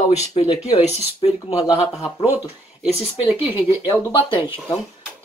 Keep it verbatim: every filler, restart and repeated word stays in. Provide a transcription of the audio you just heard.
O espelho aqui, ó, esse espelho que já tava pronto. Esse espelho aqui, gente, é o do batente. Então,